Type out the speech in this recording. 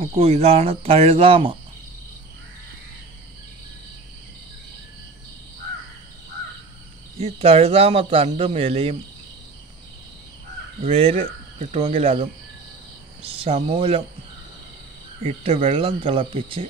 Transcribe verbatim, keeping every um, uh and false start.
നോക്കൂ, ഇതാണ് തഴുതാമ. ഈ തഴുതാമ തണ്ടും ഇലയും വേര് കിട്ടുമെങ്കിൽ അതും സമൂലം ഇട്ട് വെള്ളം തിളപ്പിച്ച്.